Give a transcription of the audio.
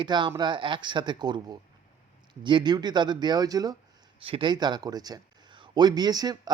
এটা আমরা একসাথে করব। যে ডিউটি তাদের দেওয়া হয়েছিল সেটাই তারা করেছেন। ওই বিএসএফ।